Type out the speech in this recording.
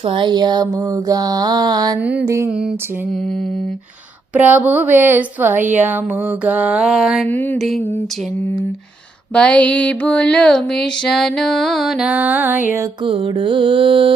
స్వయముగా అందించిన్, ప్రభువే స్వయముగా అందించిన్. బైబులు మిషను నాయకుడు.